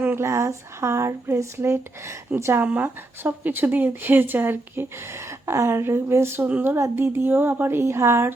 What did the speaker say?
Glass, হার, bracelet, জামা সব কিছু দিয়ে দিয়েছে আর কি। আর বেশ সুন্দর। আর দিদিও আবার এই হার।